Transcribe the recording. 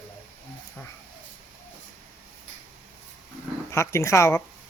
พักกินข้าวครับ